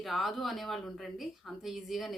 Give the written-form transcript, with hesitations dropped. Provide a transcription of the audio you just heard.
రాదు అనేవాళ్ళు ఉండరండి, అంత ఈజీగా.